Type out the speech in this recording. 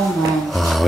Ah.